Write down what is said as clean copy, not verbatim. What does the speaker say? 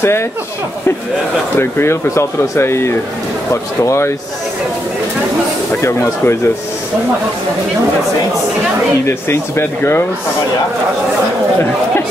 7. Tranquilo, o pessoal trouxe aí Hot Toys. Aqui algumas coisas indecentes, Bad Girls.